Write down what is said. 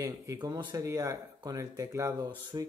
Bien, ¿y cómo sería con el teclado Switch?